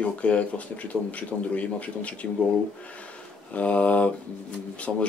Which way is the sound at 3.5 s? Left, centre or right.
Left.